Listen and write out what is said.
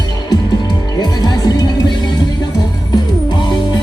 เก็บไปใช้ชีวิตทางเป็นการชีวิตครับผม